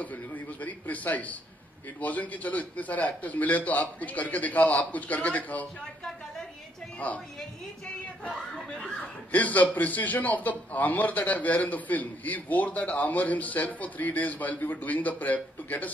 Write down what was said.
Film, he was very precise. It wasn't कि चलो इतने सारे एक्टर्स मिले तो आप कुछ करके दिखाओ, आप कुछ करके दिखाओ। शर्ट का कलर ये चाहिए। हाँ। तो यही चाहिए था उसको मेरे। His precision of the armor that I wear in the film, he wore that armor himself for 3 days while we were doing the prep to get a